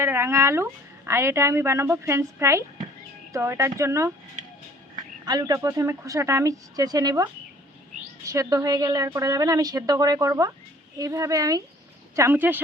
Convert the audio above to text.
রাঙা আলু, আর এটা আমি বানাবো ফ্রেঞ্চ ফ্রাই। তো এটার জন্য আলুটা প্রথমে খোসাটা আমি চেঁচে নেব। সেদ্ধ হয়ে গেলে আর করা যাবে না, আমি সেদ্ধ করে করব। এইভাবে আমি চামচের।